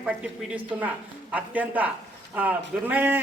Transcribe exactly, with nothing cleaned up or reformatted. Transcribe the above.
పట్టి పీడిస్తున్న అత్యంత ఆ, దుర్నయ.